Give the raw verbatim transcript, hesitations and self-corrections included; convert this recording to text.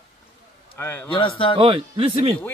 Alright, You understand? Oi, listen me.